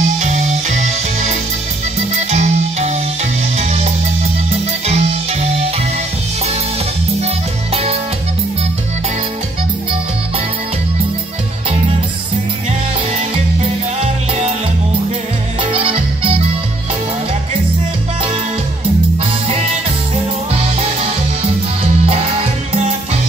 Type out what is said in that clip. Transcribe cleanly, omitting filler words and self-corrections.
Me enseñaron que pegarle a la mujer para que sepa quién es el hombre. Hembra que